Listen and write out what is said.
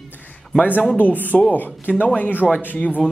Mas é um dulçor que não é enjoativo,